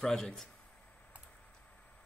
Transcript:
Project.